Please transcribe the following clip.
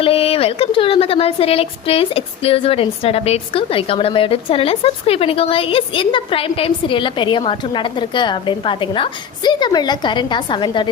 Welcome to நம்ம Tamil serial express. Exclusive and instant அப்டேட்ஸ்க்கு மறக்காம நம்ம யூடியூப் சேனலை சப்ஸ்கிரைப் பண்ணிக்கோங்க. எஸ், எந்த பிரைம் டைம் சீரியலில் பெரிய மாற்றம் நடந்திருக்கு அப்படின்னு பார்த்தீங்கன்னா, ஜீ தமிழில் கரண்டாக 7:30.